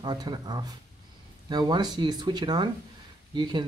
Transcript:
or turn it off. Now once you switch it on, you can